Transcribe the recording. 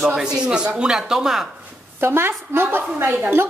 Dos veces. Es una toma. Tomás, no.